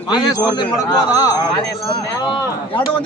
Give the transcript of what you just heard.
ಮಾದೇಶ್ವರನೇ ಮಡಗ್ಬೋದಾ? ಎರಡು.